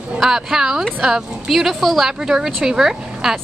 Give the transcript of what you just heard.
Pounds of beautiful Labrador Retriever at